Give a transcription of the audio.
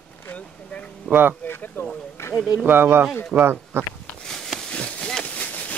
Vâng. Vâng vâng vâng.